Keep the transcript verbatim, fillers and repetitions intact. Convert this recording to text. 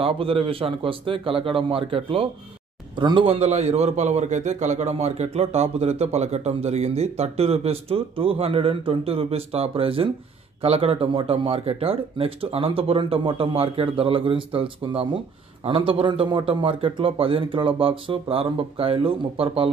Top ధర విషయానికి వస్తే కలకడ మార్కెట్లో రెండు వందల ఇరవై రూపాయల వరకు అయితే కలకడ మార్కెట్లో టాప్ ధర అయితే పలకటం జరిగింది. Thirty rupees to two hundred and twenty rupees top price in Kalakada tomato market yard. Next Anantapuram tomato market ధరల గురించి తెలుసుకుందాము. అనంతపురం టమోటా మార్కెట్లో పదిహేను కిలోల బాక్సు ప్రారంభ కాయలు ముప్పై రూపాయల.